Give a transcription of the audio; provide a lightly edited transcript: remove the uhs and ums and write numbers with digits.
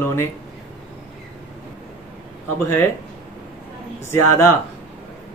अब है ज़्यादा।